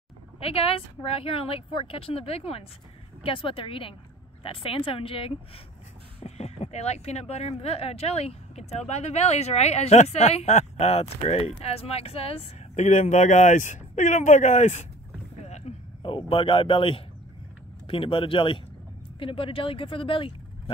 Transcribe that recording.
Hey guys, we're out here on Lake Fork catching the big ones. Guess what they're eating? That Santone jig. They like peanut butter and jelly. You can tell by the bellies, right? As you say. That's great. As Mike says. Look at them bug eyes. Look at them bug eyes. Look at that. Oh, bug eye belly. Peanut butter jelly. Peanut butter jelly, good for the belly.